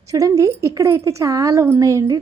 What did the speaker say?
చూడండి, ఇక్కడైతే చాలా ఉన్నాయండి.